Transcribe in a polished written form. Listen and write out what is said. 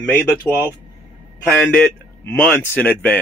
May the 12th, planned it months in advance.